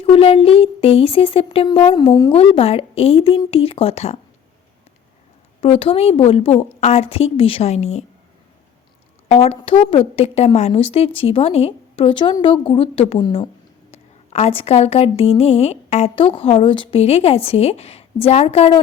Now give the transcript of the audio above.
Particularly 23শে September মঙ্গলবার এই দিনটির কথা। প্রথমেই বলবো আর্থিক বিষয় নিয়ে। অর্থ প্রত্যেকটা মানুষদের জীবনে প্রচণ্ড গুরুত্বপূর্ণ। আজকালকার দিনে এত খরচ বেড়ে গেছে, যার কারণে।